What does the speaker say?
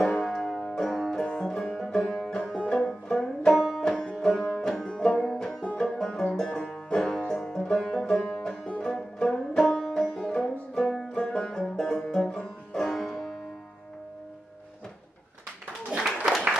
(no speech)